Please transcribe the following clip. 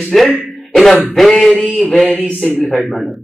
Explained in a very, very simplified manner.